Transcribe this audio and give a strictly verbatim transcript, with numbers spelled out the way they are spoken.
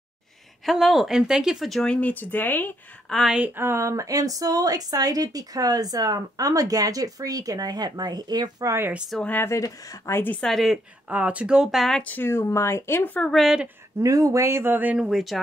Hello, and thank you for joining me today. I um, am so excited because um, I'm a gadget freak and I had my air fryer. I still have it. I decided uh, to go back to my infrared NuWave oven, which I